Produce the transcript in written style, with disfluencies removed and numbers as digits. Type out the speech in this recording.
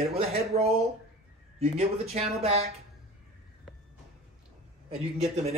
Get it with a head roll, you can get it with a channel back, and you can get them in